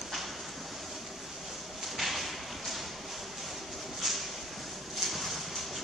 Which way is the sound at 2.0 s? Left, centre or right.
Centre.